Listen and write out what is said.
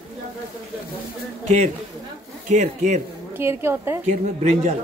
केर केर केर। केर क्या होता है? केर में ब्रिंजल।